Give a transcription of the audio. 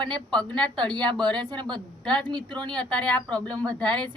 અને પગના તળિયા બરે છે અને બધા જ મિત્રોની અત્યારે આ પ્રોબ્લેમ વધારે છે.